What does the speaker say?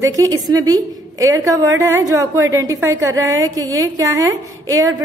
देखिए इसमें भी एयर का वर्ड है जो आपको आइडेंटिफाई कर रहा है कि ये क्या है, एयर।